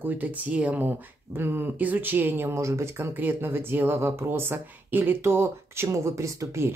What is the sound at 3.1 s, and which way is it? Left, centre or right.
Speech, right.